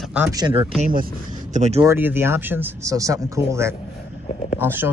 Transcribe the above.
Optioned or came with the majority of the options. So something cool that I'll show